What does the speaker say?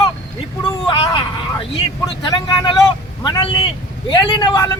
ఇప్పుడు తెలంగాణలో మనల్ని ఏలిన వాళ్ళ.